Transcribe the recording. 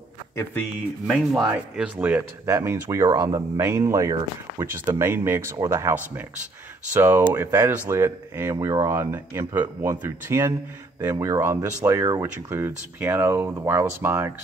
If the main light is lit, that means we are on the main layer, which is the main mix or the house mix. So if that is lit and we are on input 1 through 10, then we are on this layer, which includes piano, the wireless mics,